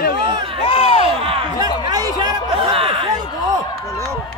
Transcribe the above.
Aí já era pra ser o terceiro gol.